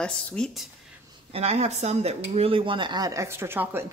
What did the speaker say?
Less sweet. And I have some that really want to add extra chocolate.